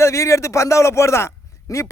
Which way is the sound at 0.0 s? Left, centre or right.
Left.